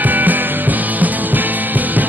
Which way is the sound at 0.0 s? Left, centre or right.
Right.